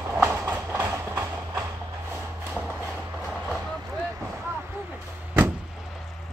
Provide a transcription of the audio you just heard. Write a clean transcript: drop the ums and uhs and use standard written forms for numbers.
خوبه.